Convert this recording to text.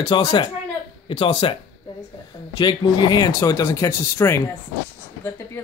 It's all set. It's all set. Jake, move your hand so it doesn't catch the string. Yes. Lift up your